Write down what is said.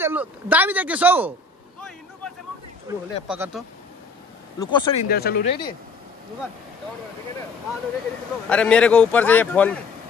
लु दामी देख्दैछ हौ। लु ले पकड त। लु कसरी हिँड्दैछ? लु रेडी। अरे मेरे को ऊपर से ये फोन।